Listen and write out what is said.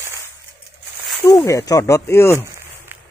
Ya codot ieu.